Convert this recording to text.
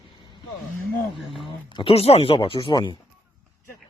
Nie mogę, no. A tu już dzwoni, zobacz, już dzwoni.